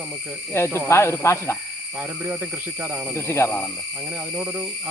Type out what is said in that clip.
നമുക്ക് ഒരു പാഷനാണ്. പാരമ്പര്യമായിട്ടും കൃഷിക്കാരാണല്ലോ. കൃഷിക്കാരാണല്ലോ. അങ്ങനെ അതിനോടൊരു.